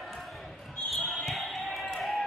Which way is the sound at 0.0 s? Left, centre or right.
Centre.